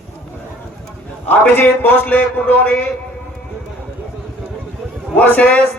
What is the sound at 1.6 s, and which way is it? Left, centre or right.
Speech, left.